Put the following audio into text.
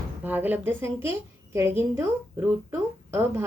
ಭಾಗಲಬ್ಧ ಸಂಖ್ಯೆ, ಕೆಳಗಿಂದು √2.